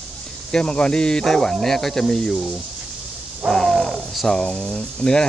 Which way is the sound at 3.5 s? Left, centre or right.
Centre.